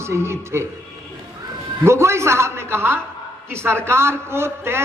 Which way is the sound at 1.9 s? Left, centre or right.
Right.